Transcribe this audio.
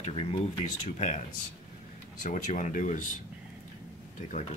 To remove these two pads. So what you want to do is take like a